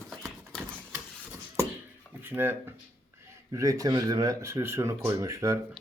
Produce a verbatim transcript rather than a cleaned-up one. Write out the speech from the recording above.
İçine yüzey temizleme solüsyonu koymuşlar.